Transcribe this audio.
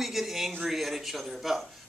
We get angry at each other about?